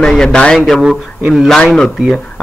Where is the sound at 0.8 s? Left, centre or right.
Centre.